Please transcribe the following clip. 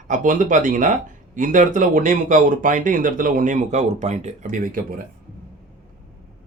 அப்போ வந்து பார்த்தீங்கன்னா இந்த இடத்துல 1.75 ஒரு பாயிண்ட்டு, இந்த இடத்துல 1.75 ஒரு பாயிண்ட்டு அப்படி வைக்க போகிறேன்.